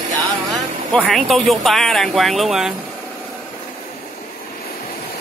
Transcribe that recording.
Có hãng Toyota đàng hoàng luôn à.